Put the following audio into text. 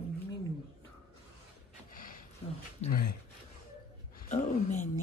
Um minuto. Aí. Oh, menino.